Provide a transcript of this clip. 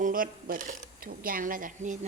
งรสเบิดทุกอย่างแล้วจ้ะนิด